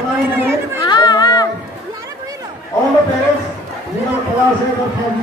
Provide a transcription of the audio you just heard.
All the parents,